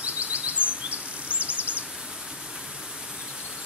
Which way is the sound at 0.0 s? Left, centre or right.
Right.